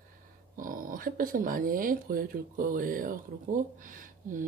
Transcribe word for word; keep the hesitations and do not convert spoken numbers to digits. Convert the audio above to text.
어, 햇볕을 많이 보여줄 거예요. 그리고 음,